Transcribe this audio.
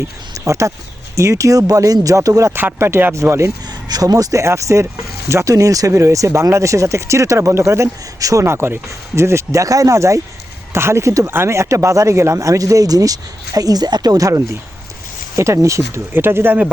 অর্থাৎ ইউটিউব বলেন, যতগুলো third party apps বলেন, সমস্ত অ্যাপসের যত নীল ছবি রয়েছে বাংলাদেশে যাতে চিরতরে বন্ধ করে দেন, শো না করে। যদি দেখায় না যায় তাহলে কিন্তু আমি একটা বাজারে গেলাম, আমি যদি এই জিনিস একটা উদাহরণ দিই, এটা নিষিদ্ধ, এটা যদি আমি